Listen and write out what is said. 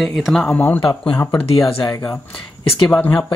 इतना अमाउंट आपको यहाँ पर दिया जाएगा। इसके बाद यहाँ पर।